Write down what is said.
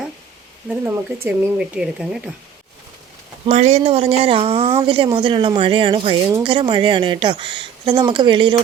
എന്നിട്ട് നമുക്ക് ചെമ്മീൻ വെട്ടിയെടുക്കാം കേട്ടോ. മഴയെന്ന് പറഞ്ഞാൽ രാവിലെ മുതലുള്ള മഴയാണ്, ഭയങ്കര മഴയാണ് കേട്ടോ. അത് നമുക്ക് വെളിയിലോട്ട്.